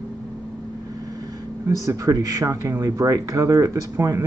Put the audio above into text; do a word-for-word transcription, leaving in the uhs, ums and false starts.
This is a pretty shockingly bright color at this point in the